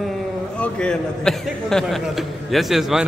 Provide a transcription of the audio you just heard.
Okay, يلا take for my brother. Yes, why.